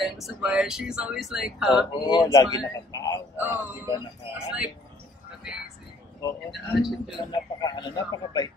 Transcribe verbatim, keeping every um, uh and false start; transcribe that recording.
Sa bar, she's always like happy and Oo, lagi smile. nakatawa, Oo. di ba, naka, It's like amazing. Oo, The attitude. napaka, ano, napakabait.